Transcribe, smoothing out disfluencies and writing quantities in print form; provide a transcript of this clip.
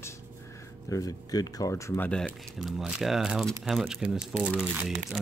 There's a good card for my deck, and I'm like, how much can this foil really be? It's